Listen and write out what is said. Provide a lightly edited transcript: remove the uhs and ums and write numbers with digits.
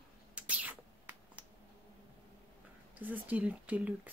Das ist die Deluxe.